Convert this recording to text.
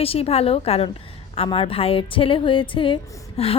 বেশি ভালো, কারণ আমার ভাইয়ের ছেলে হয়েছে।